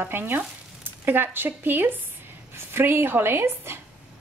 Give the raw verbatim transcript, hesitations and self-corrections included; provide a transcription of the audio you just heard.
Jalapeno. I got chickpeas, frijoles,